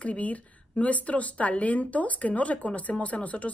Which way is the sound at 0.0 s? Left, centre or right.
Left.